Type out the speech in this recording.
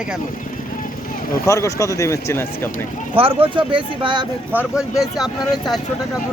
গেল। ও, খরগোশ কত দিয়ে বেচছেন আজকে আপনি? খরগোশও বেশি ভাই, আমি খরগোশ বেশি আপনার ওই 400 টাকা।